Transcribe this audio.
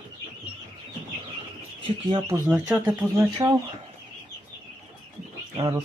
Тільки я позначати позначав, а.